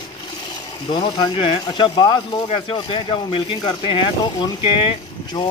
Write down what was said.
दोनों थन जो हैं। अच्छा, बाज़ लोग ऐसे होते हैं जब वो मिल्किंग करते हैं तो उनके जो